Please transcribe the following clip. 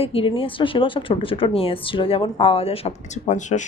কিনে নিয়ে এসেছিলো সেগুলো সব ছোটো ছোটো নিয়ে এসেছিলো, যেমন পাওয়া যায় সব কিছু 50।